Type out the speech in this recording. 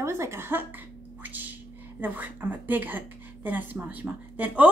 That was like a hook. I'm a big hook, then a small, small, then, oh.